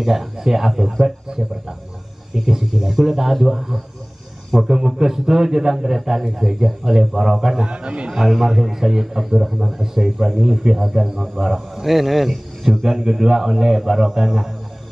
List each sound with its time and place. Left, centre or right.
0.0 s a man's voice: centre
7.6 s a man's voice: right
8.1 s a man's voice: centre
10.8 s a man's voice: centre
13.0 s a man's voice: centre